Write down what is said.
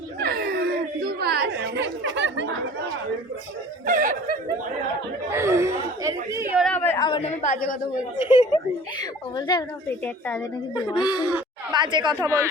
2 মাস। এমনি ওরা আবার আমার নামে বাজে কথা বলছে। ও বলছে এখন পেটে একটা আছে নাকি 2 মাস। বাজে কথা বলছে।